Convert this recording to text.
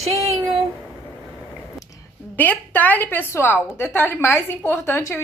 Detalhe, pessoal, o detalhe mais importante eu